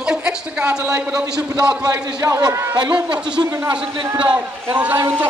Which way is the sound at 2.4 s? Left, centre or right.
Right.